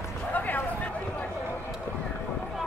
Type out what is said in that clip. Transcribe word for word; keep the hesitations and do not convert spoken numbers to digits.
Okay, I was.